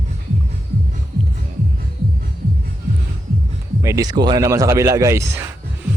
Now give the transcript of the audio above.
May diskuhan na naman sa kabila, guys.